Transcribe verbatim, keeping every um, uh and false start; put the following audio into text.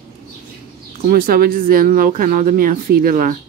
Como eu estava dizendo lá, o canal da minha filha lá.